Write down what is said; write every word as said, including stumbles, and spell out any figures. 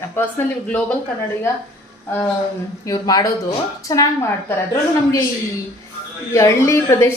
Personally global ಕನ್ನಡಿಗ ಇವ್ರು ಮಾಡೋದು ಚೆನ್ನಾಗಿ ಮಾಡ್ತಾರೆ. ಅದರಲ್ಲೂ ನಮಗೆ ಈ ಈ ಹಳ್ಳಿ ಪ್ರದೇಶ.